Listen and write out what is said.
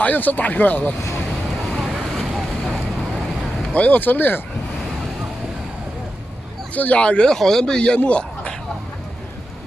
哎呀，这大漂亮子！哎呦，真厉害！这家人好像被淹没。